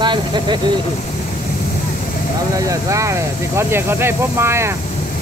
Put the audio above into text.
ได้เลย ทำอะไรอย่าซ่าเลยที่คนเจ็บก็ได้ผมมาอ่ะ